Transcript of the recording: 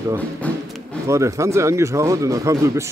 Da gerade Fernseher angeschaut und da kam so ein bisschen.